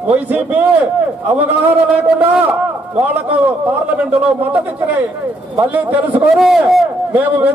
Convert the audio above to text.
YCP అవగాహన లేకుండా వాళ్లకు పార్లమెంటులో మద్దతు ఇచ్చినాయి. మళ్ళీ తెలుసుకొని మేము.